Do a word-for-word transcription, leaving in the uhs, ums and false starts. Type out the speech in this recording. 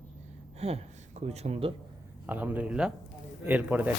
হ্যাঁ, খুবই সুন্দর, আলহামদুলিল্লাহ। এরপরে দেখ।